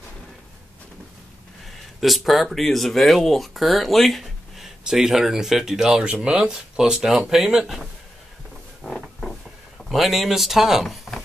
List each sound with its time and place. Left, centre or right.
2.0 s speech: centre
8.8 s a sound: centre
9.8 s speech: centre